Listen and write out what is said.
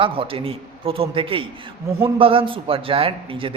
ঘটেনি। প্রথম থেকেই মোহনবাগান সুপার জায়ান্ট নিজেদের।